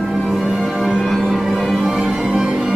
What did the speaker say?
(no speech)